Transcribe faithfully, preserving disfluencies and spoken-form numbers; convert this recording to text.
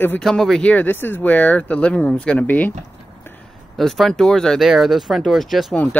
If we come over here, this is where the living room is gonna be. Those front doors are there. Those front doors just won't